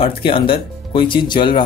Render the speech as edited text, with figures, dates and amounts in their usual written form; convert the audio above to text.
अर्थ के अंदर कोई चीज़ जल रहा।